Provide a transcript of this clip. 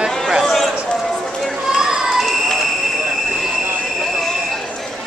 Breast.